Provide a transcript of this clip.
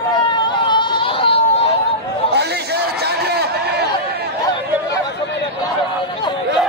Ali Sher Chandio.